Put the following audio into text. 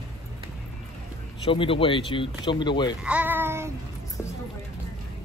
Show me the way, Jude. Show me the way.